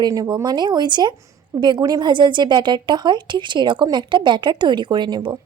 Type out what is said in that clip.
নেব। মানে ওই যে বেগুনি ভাজার যে ব্যাটারটা হয় ঠিক সেই রকম একটা ব্যাটার তৈরি করে নেব।